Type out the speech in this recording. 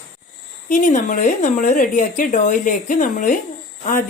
ഇനി നമ്മൾ റെഡിയാക്കിയ ഡോയിലേക്ക് നമ്മൾ ആദ്യം